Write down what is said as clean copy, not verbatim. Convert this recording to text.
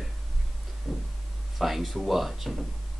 Thanks for watching.